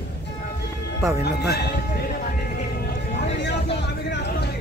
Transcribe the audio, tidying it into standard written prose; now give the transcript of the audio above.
ལྟ་བ་ཡིན་ན་ད།